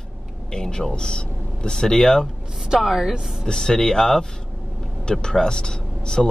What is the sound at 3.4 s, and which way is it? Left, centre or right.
Speech, centre.